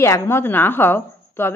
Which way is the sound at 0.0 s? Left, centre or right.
Left.